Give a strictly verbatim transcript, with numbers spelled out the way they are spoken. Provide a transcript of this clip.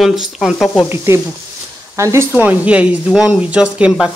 On top of the table. And this one here is the one we just came back.